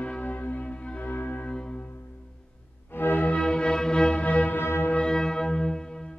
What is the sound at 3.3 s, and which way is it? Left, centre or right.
Music, centre.